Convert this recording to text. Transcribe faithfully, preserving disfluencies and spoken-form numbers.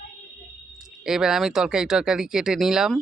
এবার আমি তরকারি টরকারি কেটে নিলাম।